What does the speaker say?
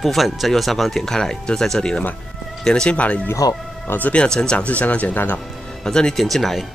部分在右上方点开来，就在这里了嘛。点了新法了以后，这边的成长是相当简单的，反正你点进来。